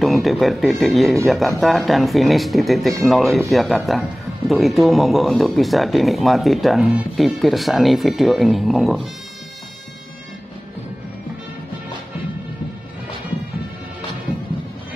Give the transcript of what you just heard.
Gedung DPRD DIY Yogyakarta dan finish di titik 0 Yogyakarta. Untuk itu monggo untuk bisa dinikmati dan dipirsani video ini, monggo.